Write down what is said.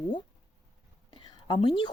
А мені.